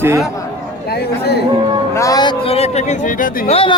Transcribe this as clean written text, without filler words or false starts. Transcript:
না, একজন একটা কিনছে, এটা।